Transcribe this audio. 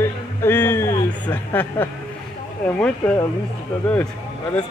Isso! É muito realista, tá doido? Parece.